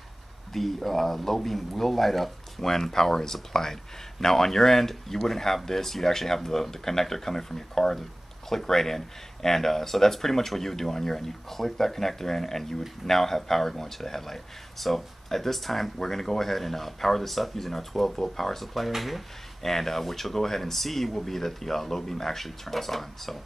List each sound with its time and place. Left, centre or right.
0.5 s speech: centre
2.6 s speech: centre
19.6 s speech: centre